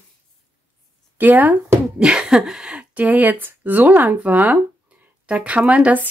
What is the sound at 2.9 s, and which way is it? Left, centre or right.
Speech, right.